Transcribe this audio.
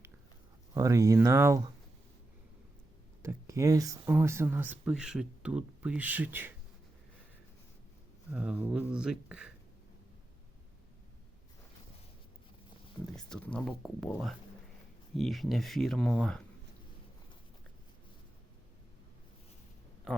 Оригінал. Таке ось у нас пишуть, тут пишуть. Гудзик. Десь тут на боку була їхня фірмова.